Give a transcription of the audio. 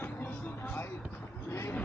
Hayır.